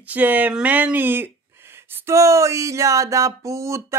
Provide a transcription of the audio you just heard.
Će meni 100.000 puta.